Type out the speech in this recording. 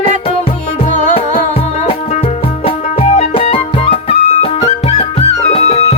তুমি গো।